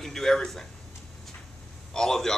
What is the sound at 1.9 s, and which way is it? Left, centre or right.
Speech, centre.